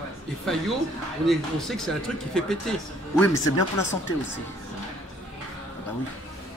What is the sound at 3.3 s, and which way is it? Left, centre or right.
Speech, left.